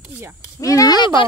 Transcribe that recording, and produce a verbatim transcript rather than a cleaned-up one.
Y ya. Mira,